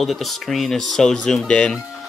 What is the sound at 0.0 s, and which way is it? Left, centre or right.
Speech, centre.